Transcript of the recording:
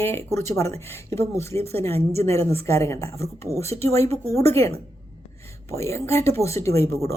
കുറിച്ച് പറഞ്ഞ് ഇപ്പം മുസ്ലിംസ് തന്നെ 5 നേരം നിസ്കാരം കണ്ട അവർക്ക് പോസിറ്റീവ് വൈബ് കൂടുകയാണ്, ഭയങ്കരമായിട്ട് പോസിറ്റീവ് വൈബ് കൂടും.